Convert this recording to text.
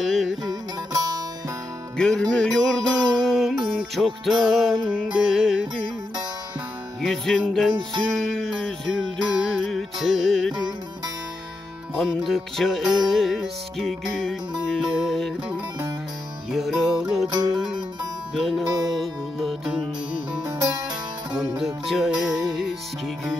Görmüyordum çoktan beri, yüzünden süzüldü teri. Andıkça eski günleri, yaraladı ben ağladım. Andıkça eski günleri.